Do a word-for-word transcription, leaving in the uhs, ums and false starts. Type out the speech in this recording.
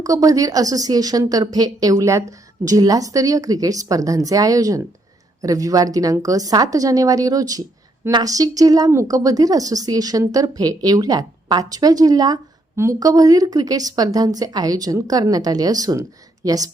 मूकबधीर असोसिएशनतर्फे येवल्यात जिल्हास्तरीय क्रिकेट स्पर्धांचे आयोजन. रविवार दिनांक सात जानेवारी रोजी नाशिक जिल्हा मूकबधीर असोसिएशनतर्फे येवल्यात पाचव्या जिल्हा मूकबधीर क्रिकेट स्पर्धांचे आयोजन करण्यात आले असून या.